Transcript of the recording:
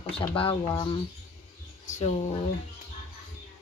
Ko sa bawang. So,